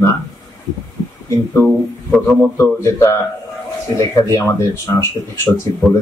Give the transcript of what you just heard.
না, কিন্তু প্রথমত যেটা শ্রীলেখাদি আমাদের সাংস্কৃতিক সচিব বলে।